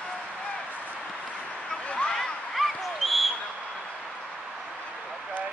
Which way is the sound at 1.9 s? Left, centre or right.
Left.